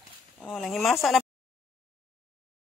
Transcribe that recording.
Oh, nanghimasa na.